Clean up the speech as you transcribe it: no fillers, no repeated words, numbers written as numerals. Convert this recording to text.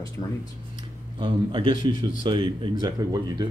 Customer needs. I guess you should say exactly what you do.